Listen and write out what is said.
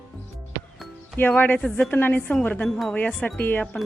या वाड्याचं जतन आणि संवर्धन व्हावं यासाठी आपण.